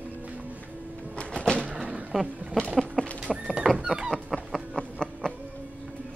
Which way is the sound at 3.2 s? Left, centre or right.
Centre.